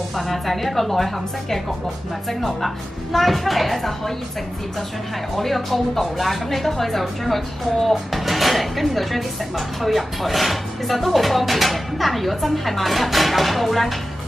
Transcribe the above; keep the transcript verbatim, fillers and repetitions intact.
分啊，就係呢一個內嵌式嘅焗爐同埋蒸爐啦。拉出嚟咧就可以直接，就算係我呢個高度啦，咁你都可以就將佢拖出嚟，跟住就將啲食物推入去，其實都好方便嘅。咁但係如果真係萬一唔夠高咧，